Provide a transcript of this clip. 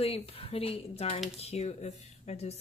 Really pretty darn cute if I do.